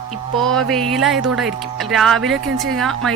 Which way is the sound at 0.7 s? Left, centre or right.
Centre.